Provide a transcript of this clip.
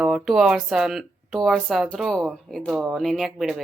2 hours ಆದರೂ ಇದು ನೆನೆಯಕ್ಕೆ ಬಿಡಬೇಕು.